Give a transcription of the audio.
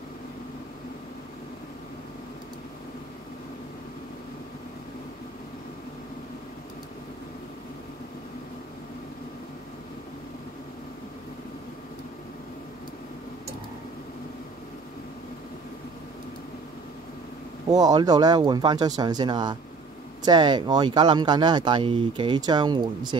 好啊！我呢度咧換翻張相先啦，即係我而家諗緊咧係第幾張換先。